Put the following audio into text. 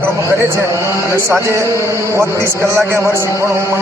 કાર્યક્રમો કરીએ છીએ અને સાંજે 5:30 કલાકે અમારે શ્રીફળ હોમવાનો.